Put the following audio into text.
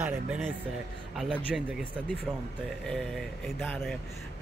Benessere alla gente che sta di fronte e dare